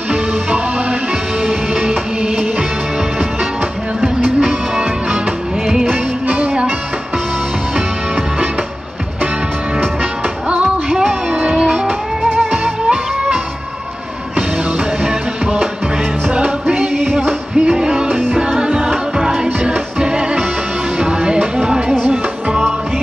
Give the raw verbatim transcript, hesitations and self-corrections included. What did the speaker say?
Newborn King. Hail the newborn King, yeah. Oh, hail. Hail the heaven-born Prince of Peace. Hail the Sun of Righteousness. Light and light to all he